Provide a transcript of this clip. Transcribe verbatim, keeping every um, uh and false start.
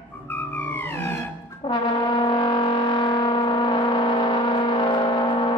(no speech)